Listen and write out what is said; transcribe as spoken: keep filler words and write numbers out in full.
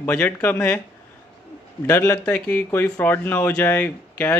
Budget कम है, डर लगता है कि कोई फ्रॉड ना हो जाए, कैश।